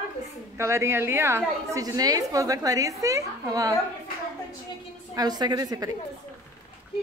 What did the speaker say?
Galerinha ali, ó. Sidney, esposa da Clarice. Olha lá. Aí o José quer descer, peraí.